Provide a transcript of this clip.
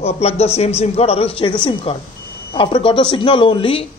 plug the same SIM card or else change the SIM card. After got the signal only,